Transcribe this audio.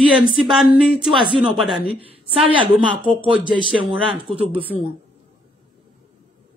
MC bá ní, tí Wàsíù náà padà ní, Zaria ló máa kọ́kọ́ jẹ iṣẹ́ wọn round kó tó gbé fún wọn.